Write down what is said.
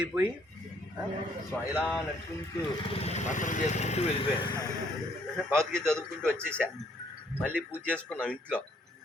అయిపోయి ఇలా నడుచుకుంటూ మంత్రం చేసుకుంటూ వెళ్ళిపోయాను. భగవద్గీత చదువుకుంటూ వచ్చేసా. మళ్ళీ పూజ చేసుకున్నాం ఇంట్లో.